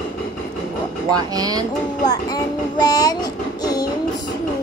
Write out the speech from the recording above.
And went into.